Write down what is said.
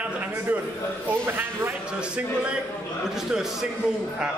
I'm going to do an overhand right to a single leg. We'll just do a single.